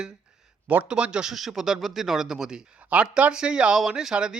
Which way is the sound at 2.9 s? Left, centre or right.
Right.